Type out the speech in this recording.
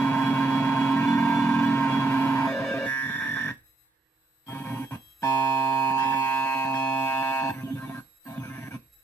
(no speech)